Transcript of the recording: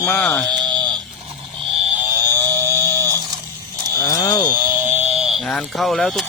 มา อ้าว งานเข้าแล้วทุก